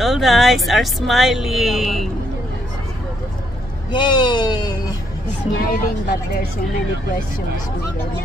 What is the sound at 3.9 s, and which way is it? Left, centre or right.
Speech, centre.